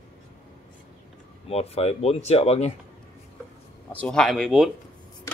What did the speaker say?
1,4 triệu bác nhé. Mã số 24.